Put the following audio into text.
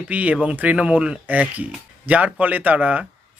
এবং তৃণমূল একই, যার ফলে তারা।